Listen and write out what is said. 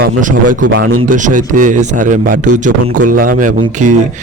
আমরা সবাই খুব আনন্দের সাথে স্যারের বার্থডে উদযাপন করলাম এবং কি।